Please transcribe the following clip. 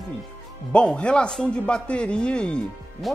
Vídeo. Bom, relação de bateria aí.